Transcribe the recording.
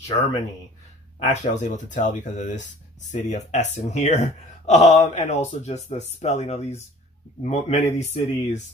Germany. Actually, I was able to tell because of this city of Essen here, and also just the spelling of many of these cities.